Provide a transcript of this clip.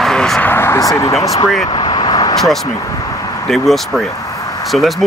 Because they say they don't spread. Trust me, they will spread. So let's move.